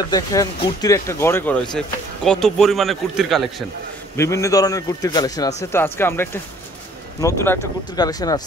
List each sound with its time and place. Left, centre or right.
0.1 s speech: centre